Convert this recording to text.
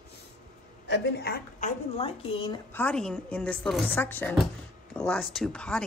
I've been liking potting in this little section, the last two potting.